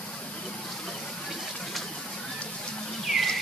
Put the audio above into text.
(no speech)